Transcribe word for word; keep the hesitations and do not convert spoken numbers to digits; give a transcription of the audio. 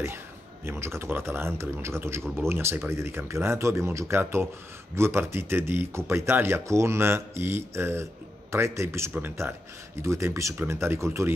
Abbiamo giocato con l'Atalanta, abbiamo giocato oggi col Bologna, sei partite di campionato, abbiamo giocato due partite di Coppa Italia con i eh, tre tempi supplementari, i due tempi supplementari col Torino.